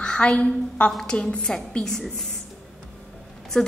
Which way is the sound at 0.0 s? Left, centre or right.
Centre.